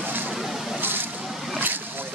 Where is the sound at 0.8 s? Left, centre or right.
Right.